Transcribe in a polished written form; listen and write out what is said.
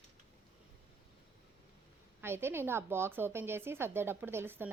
అయితే నేను ఆ బాక్స్ ఓపెన్ చేసి సర్దేటప్పుడు తెలుస్తున్నాయి.